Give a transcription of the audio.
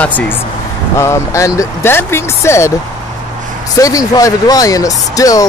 Nazis. And that being said, Saving Private Ryan still